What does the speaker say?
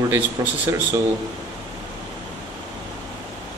Voltage processor. So.